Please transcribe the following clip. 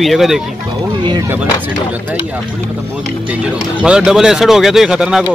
ये देखिए। ये डबल एसिड हो जाता है, ये आपको नहीं पता, बहुत डेंजर होता है। मतलब डबल एसिड हो गया तो ये खतरनाक हो।